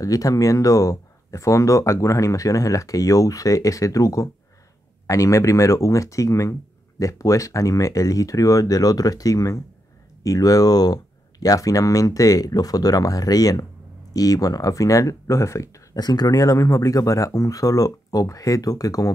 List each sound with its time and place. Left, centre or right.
0.0 s speech: left
16.0 s speech: left